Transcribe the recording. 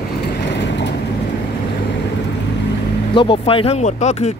ระบบไฟทั้งหมดก็คือ